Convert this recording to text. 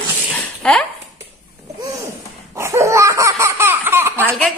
হে? ভালকে।